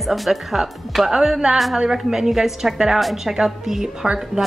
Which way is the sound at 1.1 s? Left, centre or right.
Centre.